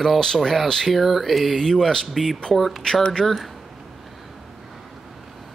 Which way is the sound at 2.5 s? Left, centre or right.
Centre.